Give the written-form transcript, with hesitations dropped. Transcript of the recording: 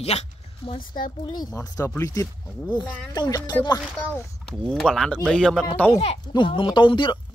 យ៉ា Monster Police Monster Police ទៀតអូចុងយ៉ាធំហ៎អូអាឡានដឹកដីយកមកម៉ូតូនោះម៉ូតូទៀត។